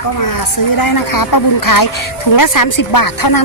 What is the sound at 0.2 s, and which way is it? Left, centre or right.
A woman's voice, left.